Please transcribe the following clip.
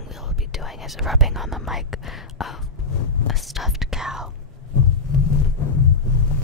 We will be doing is rubbing on the mic of a stuffed cow.